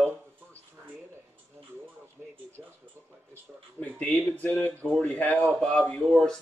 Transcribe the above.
McDavid's in it. Gordie Howe, Bobby Orr,